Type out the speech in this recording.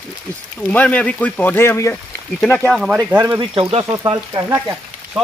इस उम्र में अभी कोई पौधे हम ये इतना क्या, हमारे घर में भी 1400 साल कहना क्या, 100।